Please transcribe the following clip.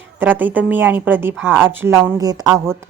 तर आता इथं मी आणि प्रदीप हा आर्च लावून घेत आहोत.